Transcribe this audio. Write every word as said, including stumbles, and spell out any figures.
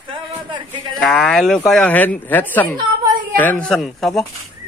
Kae lho kaya Hen Hansen. Hansen, sapa?